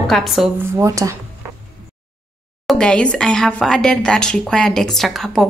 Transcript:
Cups of water. So guys, I have added that required extra cup of